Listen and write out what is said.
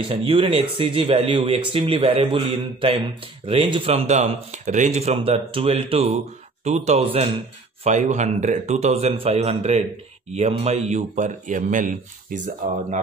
Urine HCG value extremely variable in time, range from the 12 to 2500 MIU per ml is.